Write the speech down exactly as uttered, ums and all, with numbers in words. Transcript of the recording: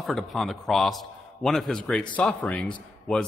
Upon the cross, one of his great sufferings was